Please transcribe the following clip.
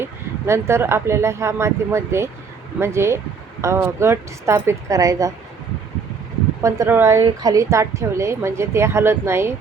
नंतर आपल्याला ह्या मातीमध्ये म्हणजे घट स्थापित करायचा. पत्रवाळी खाली ताट ठेवले म्हणजे ते हलत नाही.